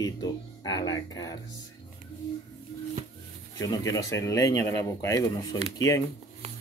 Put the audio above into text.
A la cárcel. Yo no quiero hacer leña de la boca, no soy quien.